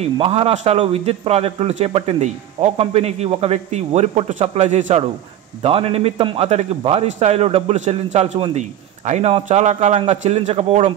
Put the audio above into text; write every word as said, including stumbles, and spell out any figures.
మహారాష్ట్రలో విద్యుత్ ప్రాజెక్టులు చేపట్టింది. ఓ కంపెనీకి ఒక వ్యక్తి వరిపొట్టు సప్లై చేశాడు. దాని నిమిత్తం అతడికి భారీ స్థాయిలో డబ్బులు చెల్లించాల్సి ఉంది. అయినా చాలా కాలంగా చెల్లించకపోవడం.